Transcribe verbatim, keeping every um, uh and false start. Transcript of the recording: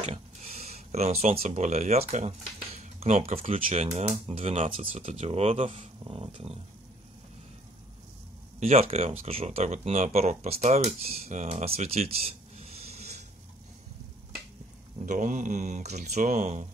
Когда на солнце более яркое. Кнопка включения, двенадцать светодиодов. Вот они. Ярко, я вам скажу. Так вот на порог поставить, осветить дом, крыльцо.